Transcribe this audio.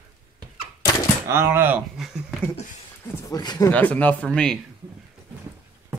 I don't know. That's enough for me.